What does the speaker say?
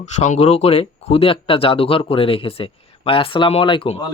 সংগ্রহ করে খুদে একটা জাদুঘর করে রেখেছে। ভাই আসসালামু আলাইকুম।